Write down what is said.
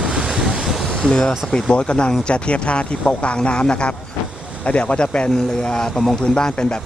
เรือสปีดโบ๊ทกำลังจะเทียบท่าที่โป๊ะกลางน้ำนะครับ แล้วเดี๋ยวก็จะเป็นเรือประมงพื้นบ้านเป็นแบบ